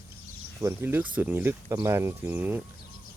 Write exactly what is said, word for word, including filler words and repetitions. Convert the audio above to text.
ส่วนที่ลึกสุดนี่ลึกประมาณถึง